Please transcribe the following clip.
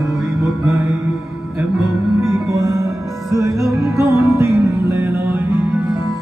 Rồi một ngày em bỗng đi qua, sưởi ấm con tim lẻ loi.